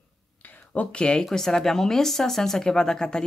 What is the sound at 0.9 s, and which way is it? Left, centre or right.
Speech, centre.